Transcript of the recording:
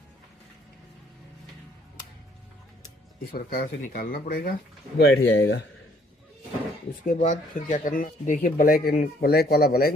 इस प्रकार से निकालना पड़ेगा, बैठ जाएगा। उसके बाद फिर क्या करना, देखिए ब्लैक वाला ब्लैक।